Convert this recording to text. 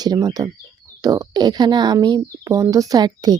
মতো। তো এখানে আমি বন্ধ সাইড থেকে।